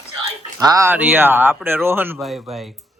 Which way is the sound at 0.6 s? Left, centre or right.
Centre.